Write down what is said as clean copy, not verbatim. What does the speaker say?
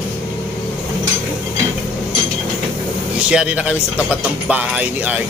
Yari na kami sa tapat ng bahay ni RJ.